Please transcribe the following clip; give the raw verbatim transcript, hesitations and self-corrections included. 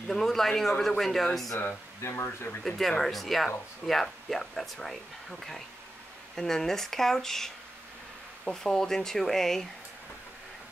The mood lighting over the windows. And the dimmers, everything. The dimmers, yep, also. Yep, yep, that's right. Okay. And then this couch will fold into a